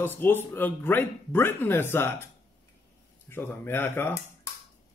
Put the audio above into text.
Aus Great Britain ist das. Nicht aus Amerika.